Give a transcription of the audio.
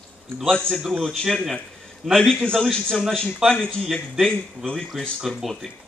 22 червня навіки залишиться в нашій пам'яті як день великої скорботи.